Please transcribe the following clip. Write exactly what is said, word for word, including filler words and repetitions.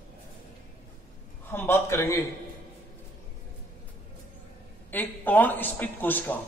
हम बात करेंगे एक पूर्ण स्फीत कोशिका।